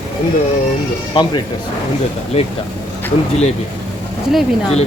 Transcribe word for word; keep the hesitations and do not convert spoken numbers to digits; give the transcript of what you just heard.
ಒಂದು ಒಂದು ಪಾಂಪ್ಲೆಟ್ ಒಂದು ಲೇಕ್ತ ಒಂದು ಜಿಲೇಬಿ. ಜಿಲೇಬಿನಾ? ಜಿಲೇಬಿ.